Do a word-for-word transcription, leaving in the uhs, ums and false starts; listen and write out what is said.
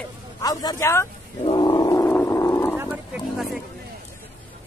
और उधर जाओ। बड़ी पेटी कसे।